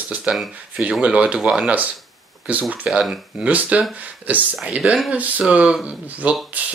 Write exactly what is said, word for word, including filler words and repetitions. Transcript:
Das dann für junge Leute woanders gesucht werden müsste. Es sei denn, es äh, wird